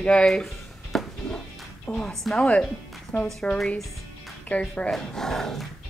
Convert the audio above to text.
Go. Oh, smell it. Smell the strawberries. Go for it.